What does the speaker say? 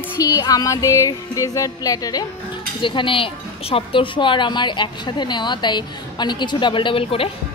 আমাদের ডেজার্ট প্ল্যাটারে, যেখানে সপ্তর্ষ আর আমার একসাথে নেওয়া, তাই অনেক কিছু ডাবল ডাবল করে।